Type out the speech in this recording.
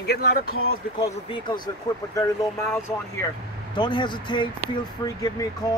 I'm getting a lot of calls because the vehicle is equipped with very low miles on here. Don't hesitate, feel free, give me a call.